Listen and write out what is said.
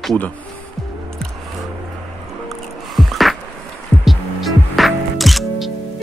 Откуда?